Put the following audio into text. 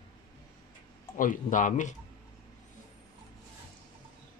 Oy, ang dami.